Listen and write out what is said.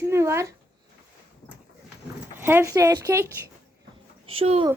Var. Hepsi erkek. Şu.